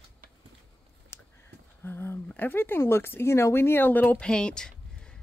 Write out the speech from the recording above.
Everything looks, you know, we need a little paint.